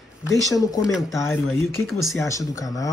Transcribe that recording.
Deixa no comentário aí o que que você acha do canal.